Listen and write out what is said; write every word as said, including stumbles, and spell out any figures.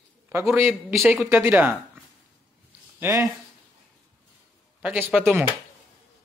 Pak Guru bisa ikut kah tidak? Eh? Pakai sepatumu.